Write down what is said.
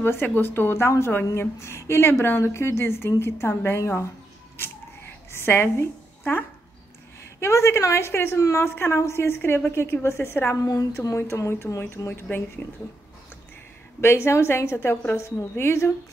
Você gostou, dá um joinha. E lembrando que o deslink também, ó, serve, tá? E você que não é inscrito no nosso canal, se inscreva aqui, que você será muito, muito, muito, muito, muito bem-vindo. Beijão, gente. Até o próximo vídeo.